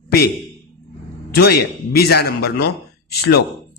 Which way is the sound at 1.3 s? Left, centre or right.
Left.